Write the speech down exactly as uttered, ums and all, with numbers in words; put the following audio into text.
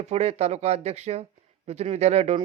पुढे तालुका अध्यक्ष, नूतन विद्यालय डोन.